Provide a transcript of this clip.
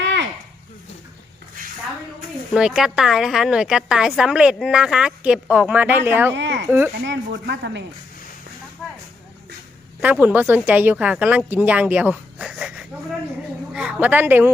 หน่วยกล้าตายนะคะ หน่วยกล้าตายสำเร็จนะคะ เก็บออกมาได้แล้ว คะแนนโหวตมาทำไม ทางผุนบ่สนใจอยู่ค่ะกำลังกินอย่างเดียว บ่ทันได้